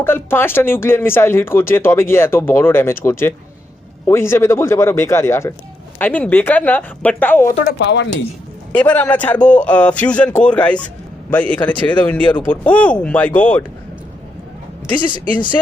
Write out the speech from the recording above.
Total 5টা nuclear missile hit করছে, তবে গিয়ে এত বড় ড্যামেজ করছে। ওই হিসেবে তো বলতে পারো বেকার ইয়ার, I mean বেকার না, বাট তাও অতটা পাওয়ার নেই। এবার আমরা ছাড়বো fusion core guys. ভাই, এখানে ছেড়ে দাও ইন্ডিয়ার উপর। Oh my God, this is insane.